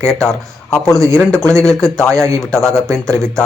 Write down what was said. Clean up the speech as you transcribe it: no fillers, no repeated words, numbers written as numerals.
கேட்டார். அப்பொழுது 2 குழந்தைகளுக்கு தாயாகி விட்டதாக பெண் தெரிவித்தார்.